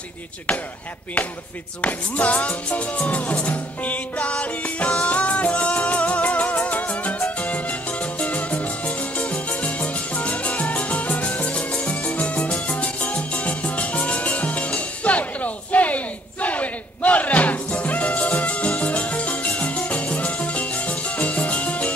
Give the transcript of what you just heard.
Si dice girl, happy in the fits when you mambo italiano. 4, 6, 2, morra!